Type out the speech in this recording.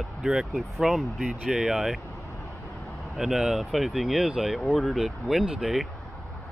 Directly from DJI. And funny thing is, I ordered it Wednesday.